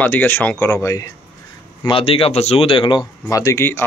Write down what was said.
मादी का शौक करो भाई, मादी का वजूद देख लो, मादी की।